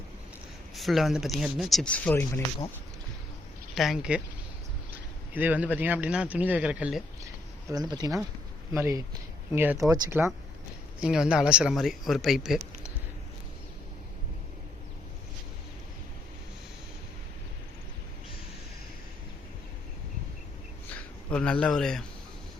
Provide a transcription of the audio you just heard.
ஃபுல்லாக வந்து பார்த்திங்க அப்படின்னா சிப்ஸ் ஃப்ளோரிங் பண்ணியிருக்கோம். டேங்க்கு இது வந்து பார்த்திங்க அப்படின்னா துணி துவைக்கிற கல். இது வந்து பார்த்திங்கன்னா இந்த மாதிரி இங்கே துவைச்சிக்கலாம். இங்கே வந்து அலசுற மாதிரி ஒரு பைப்பு. ஒரு நல்ல ஒரு.